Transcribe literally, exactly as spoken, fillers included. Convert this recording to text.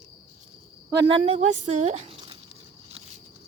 วันนั้นนึกว่าซื้อ